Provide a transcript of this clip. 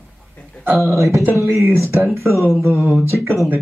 ಈ ಪಿಕ್ಚರಲ್ಲಿ ಸ್ಟಂಟ್ಸ್ ಒಂದು ಚಿಕ್ಕದೊಂದು.